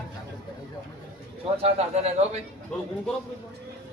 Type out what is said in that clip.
6 7 હાજર રહેજો ભાઈ. થોડું ગુણ કરો.